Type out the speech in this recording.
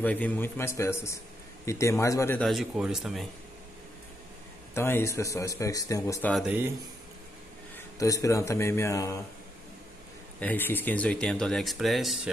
Vai vir muito mais peças. E tem mais variedade de cores também. Então é isso, pessoal. Espero que vocês tenham gostado aí. Tô esperando também minha RX 580 do AliExpress.